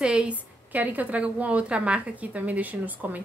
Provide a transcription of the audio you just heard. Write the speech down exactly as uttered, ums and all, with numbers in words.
Vocês querem que eu traga alguma outra marca aqui também, deixem nos comentários.